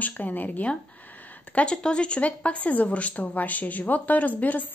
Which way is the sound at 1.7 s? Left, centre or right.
Left.